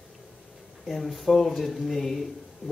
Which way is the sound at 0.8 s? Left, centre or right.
Centre.